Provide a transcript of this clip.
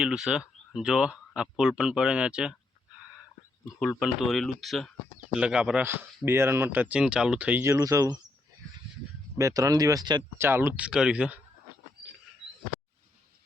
ગયેલું છે. જો, આ ફૂલ પણ પડે ને છે, ફૂલ પણ તોરેલું જ છે. એટલે કે આપણા બિયારણમાં ટચિંગ ચાલુ થઈ ગયેલું છે. 2-3 દિવસ છે ચાલુ જ કર્યું છે.